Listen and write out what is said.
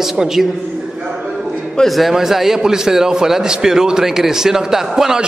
Escondido. Pois é, mas aí a Polícia Federal foi lá, esperou o trem crescer, na hora que tá quando.